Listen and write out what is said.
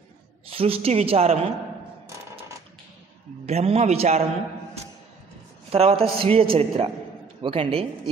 సృష్టి విచారము, బ్రహ్మ విచారము, తర్వాత స్వీయ చరిత్ర. ఓకే అండి.